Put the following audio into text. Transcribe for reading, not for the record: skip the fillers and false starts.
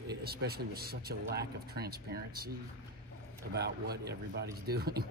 Especially with such a lack of transparency about what everybody's doing.